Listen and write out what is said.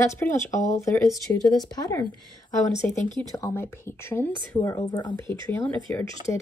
That's pretty much all there is to this pattern. I want to say thank you to all my patrons who are over on Patreon. If you're interested